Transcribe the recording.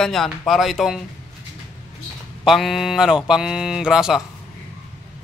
Yan para itong pang grasa.